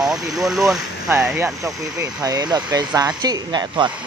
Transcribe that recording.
Thì luôn luôn thể hiện cho quý vị thấy được cái giá trị nghệ thuật.